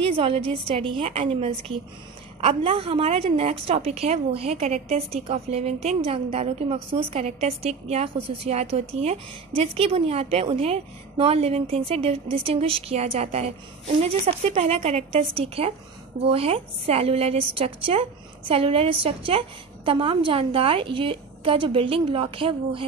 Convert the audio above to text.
Zoology study है animals की। अगला हमारा जो नेक्स्ट टॉपिक है वो है characteristic of living thing. जानदारों की मखसूस करेक्टरिस्टिक या खसूसियात होती हैं जिसकी बुनियाद पर उन्हें non living thing से डिस्टिंग्विश किया जाता है। उनमें जो सबसे पहला करेक्टरिस्टिक है वो है cellular structure. Cellular structure तमाम जानदार ये का जो बिल्डिंग ब्लॉक है वो है।